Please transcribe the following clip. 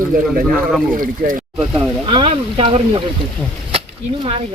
ആ ചവറിഞ്ഞു കൊടുത്തു. ഇനി മാറി.